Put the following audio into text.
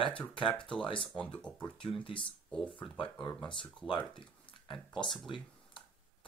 Better capitalize on the opportunities offered by urban circularity and possibly.